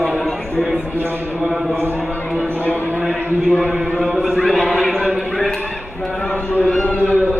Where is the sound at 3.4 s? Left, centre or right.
Centre.